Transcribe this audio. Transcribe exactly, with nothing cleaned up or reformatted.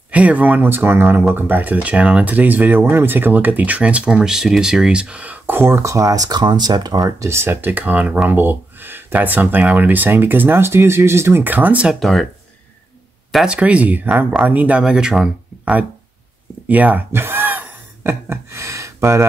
Hey everyone, what's going on and welcome back to the channel. In today's video, we're going to be taking a look at the Transformers Studio Series Core Class Concept Art Decepticon Rumble. That's something I want to be saying because now Studio Series is doing concept art. That's crazy. I, I need that Megatron. I, yeah. But uh,